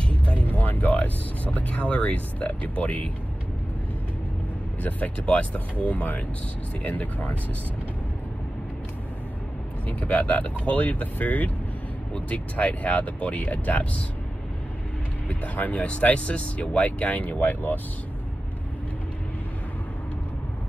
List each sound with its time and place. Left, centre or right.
0.2 s music: left
0.5 s speech: left
4.8 s speech: left
9.8 s speech: left
15.2 s speech: left